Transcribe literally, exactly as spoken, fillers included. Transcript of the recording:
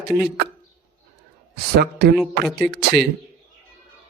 આધ્યાત્મિક શક્તિનું પ્રતીક છે.